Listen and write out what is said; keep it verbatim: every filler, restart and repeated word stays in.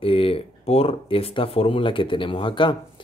eh, por esta fórmula que tenemos acá.